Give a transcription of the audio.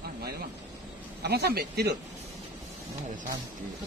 Ah, main, Bang. Abang sampai tidur? Oh, ya, sampai.